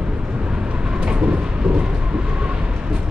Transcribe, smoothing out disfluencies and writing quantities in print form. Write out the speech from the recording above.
(no speech)